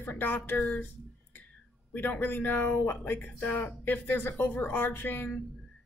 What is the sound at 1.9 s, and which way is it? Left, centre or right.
A woman's voice, left.